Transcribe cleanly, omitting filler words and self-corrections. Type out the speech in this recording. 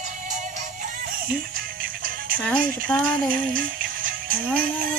How's your party?